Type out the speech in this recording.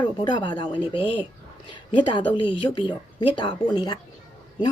တို့ဗုဒ္ဓဘာသာဝင်တွေပဲမေတ္တာသုတ်လေးရွတ်ပြီးတော့မေတ္တာပို့နေလိုက်နော်။